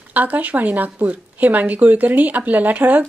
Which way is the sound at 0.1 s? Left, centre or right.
Right.